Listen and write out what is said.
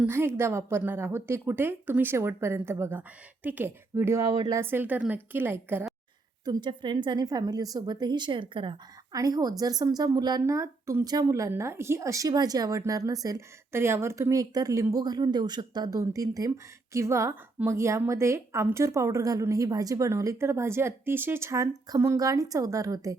पुन्हा एकदा वापरणार आहोत, ते कुठे तुम्ही शेवटपर्यंत बघा. ठीक आहे, व्हिडिओ आवडला असेल तर नक्की लाईक करा, तुमच्या फ्रेंड्स आणि फॅमिलीसोबतही शेअर करा. आणि हो, जर समजा तुमच्या मुलांना ही अशी भाजी आवडणार नसेल तर यावर तुम्ही एकतर लिंबू घालून देऊ शकता 2-3 थेंब, किंवा मग यामध्ये आमचूर पावडर घालून ही भाजी बनवली तर भाजी अतिशय छान खमंग आणि चवदार होते.